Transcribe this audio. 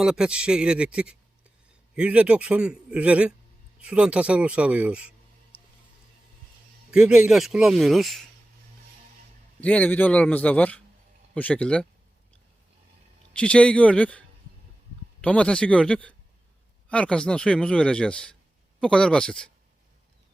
Pet şişe ile diktik. %90 üzeri sudan tasarruf sağlıyoruz. Gübre ilaç kullanmıyoruz. Diğer videolarımızda var. Bu şekilde. Çiçeği gördük. Domatesi gördük. Arkasından suyumuzu vereceğiz. Bu kadar basit.